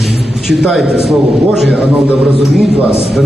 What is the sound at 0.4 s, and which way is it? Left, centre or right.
A man's voice, centre.